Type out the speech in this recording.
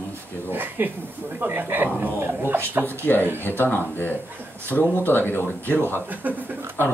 うんですけど、僕人付き合い下手なんで、それ思っただけで俺ゲロ吐く。